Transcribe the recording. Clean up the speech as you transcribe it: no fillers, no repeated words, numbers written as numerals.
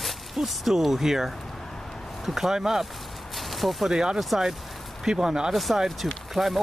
Footstool here to climb up for the other side, people on the other side to climb.